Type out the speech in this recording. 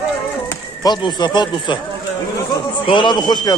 Fatma Usta, Fatma Usta. Sağ ol abi, hoş geldin.